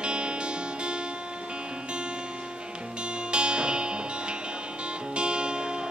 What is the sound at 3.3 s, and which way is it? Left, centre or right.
Music, right.